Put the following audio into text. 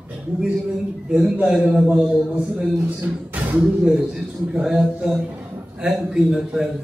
Bu birimin benim daireme bağlı olması benim için gurur verici. Çünkü hayatta en kıymet verdiğim